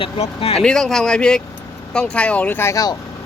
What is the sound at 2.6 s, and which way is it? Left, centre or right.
Speech, left.